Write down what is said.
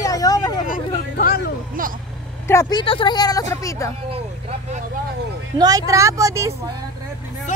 No. Trapitos trajeron los trapitos. No hay trapos, dice.